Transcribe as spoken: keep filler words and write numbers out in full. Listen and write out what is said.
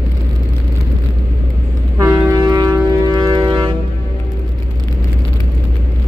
(no speech)